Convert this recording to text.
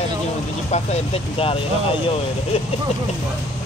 Ñu pah tơ tĕč dar, yơh, ayo.